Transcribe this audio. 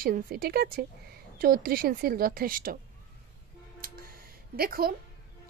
ইঞ্চি, ঠিক আছে, 34 ইঞ্চি যথেষ্ট। দেখুন।